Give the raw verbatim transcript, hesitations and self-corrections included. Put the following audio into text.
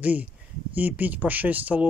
И пить по шесть столовых.